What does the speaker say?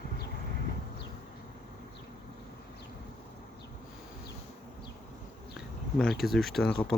Merkeze 3 tane kapalı.